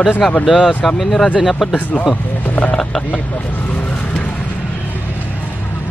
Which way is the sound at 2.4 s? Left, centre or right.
Left.